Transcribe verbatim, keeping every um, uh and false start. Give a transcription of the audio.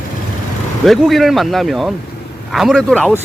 외국인을 만나면 아무래도 라오스.